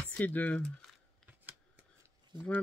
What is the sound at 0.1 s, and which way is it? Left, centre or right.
Speech, left.